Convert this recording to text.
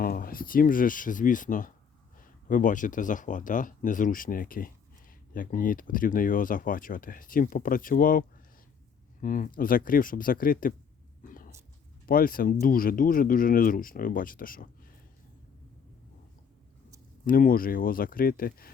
З тим же ж, звісно, ви бачите захват, да? Незручний який, як мені потрібно його захвачувати. З цим попрацював, закрив, щоб закрити пальцем дуже-дуже-дуже незручно. Ви бачите, що не можу його закрити.